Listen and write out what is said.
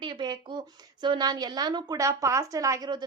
ಬೇಕು. ಸೊ ನಾನು ಎಲ್ಲಾನು ಕೂಡ ಪಾಸ್ಟ್ ಅಲ್ಲಿ ಆಗಿರೋದನ್ನ.